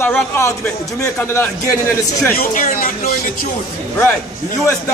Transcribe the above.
A wrong argument. The Jamaican dollar not gaining any strength. You here not knowing the truth. Right. The US